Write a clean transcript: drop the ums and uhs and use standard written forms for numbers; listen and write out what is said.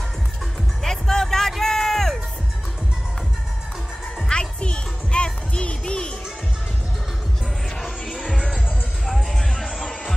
Let's go Dodgers! ITFDB.